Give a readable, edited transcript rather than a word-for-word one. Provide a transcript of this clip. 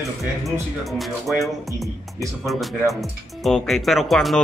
Lo que es música con videojuegos y eso fue lo que creamos. Ok, pero cuando